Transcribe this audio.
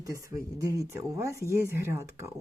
Свої. Дивіться, у вас є грядка.